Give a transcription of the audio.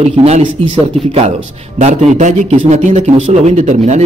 Originales y certificados. Darte detalle que es una tienda que no solo vende terminales.